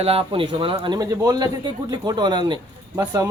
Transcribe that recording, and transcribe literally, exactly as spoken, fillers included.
आपण हिशोबानं आणि म्हणजे बोलण्याची काही कुठली खोट होणार नाही. बस.